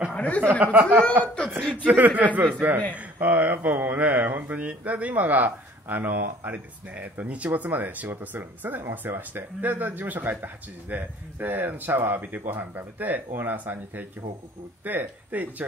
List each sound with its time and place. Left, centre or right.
0.1 s speech: left
0.6 s speech: right
1.2 s speech: centre
1.9 s speech: right